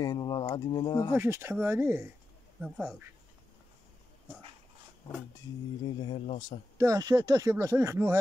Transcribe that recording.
والله العظيم أنا ما بغاوش يستحفظوا عليه، ما بغاوش. ودي لا اله الا الله صافي. تا شي بلاصة يخدموها.